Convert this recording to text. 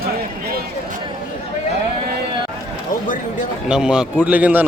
ನಮ್ಮ ಕೂಡ್ಲಿಗಿಂದ.